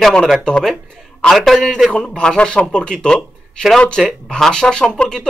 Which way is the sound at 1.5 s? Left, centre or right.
Centre.